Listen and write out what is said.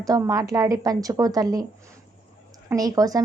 మాట్లాడి పంచుకో తల్లి. నీకోసం.